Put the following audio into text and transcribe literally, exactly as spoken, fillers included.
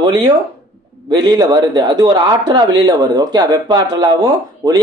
ஒளியும் வெளியில வருது. அது ஒரு ஆற்றலா வெளியில வருது. ஓகே, வெப்ப ஆற்றலாகவும் ஒளி.